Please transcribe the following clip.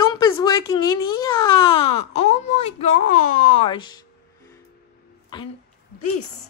Oompa's working in here. Oh my gosh. And this.